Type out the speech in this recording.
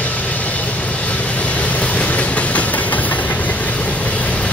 (no speech)